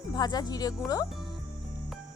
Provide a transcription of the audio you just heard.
ভাজা জিরে গুঁড়ো।